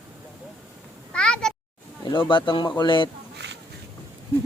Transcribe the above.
Hello, batang makulit.